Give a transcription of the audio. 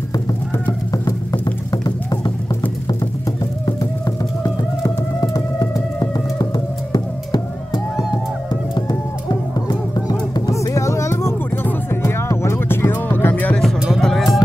Sí, algo curioso sería, o algo chido cambiar eso, ¿no? Tal vez.